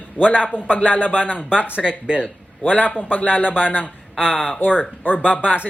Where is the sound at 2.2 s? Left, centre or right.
Left.